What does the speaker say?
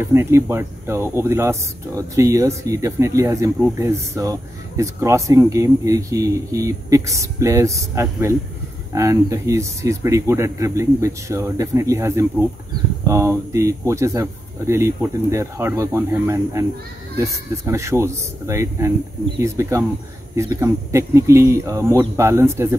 Definitely, but over the last 3 years, he definitely has improved his crossing game. He picks players at will, and he's pretty good at dribbling, which definitely has improved. The coaches have really put in their hard work on him, and this kind of shows, right? And he's become technically more balanced as a